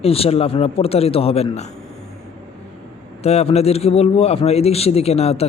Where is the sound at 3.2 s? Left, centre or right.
Left.